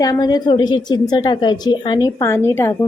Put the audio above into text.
त्यामध्ये थोडीशी चिंच टाकायची आणि पाणी टाकून.